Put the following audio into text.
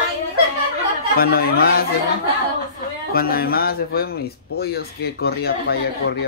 Cuando mi mamá se fue, mis pollos que corría para allá, corría.